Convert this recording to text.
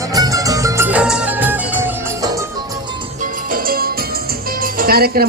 ಕಾರ್ಯಕ್ರಮ.